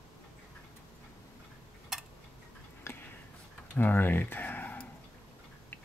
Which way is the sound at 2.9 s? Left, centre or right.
Left.